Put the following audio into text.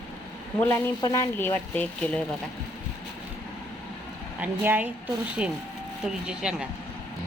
मुलांनी पण आणली वाटतं 1 किलो आहे बघा. आणि हे आहे तुरशेंग, तुरीची शेंगा.